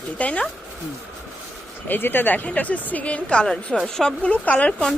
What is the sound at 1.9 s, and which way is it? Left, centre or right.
Speech, left.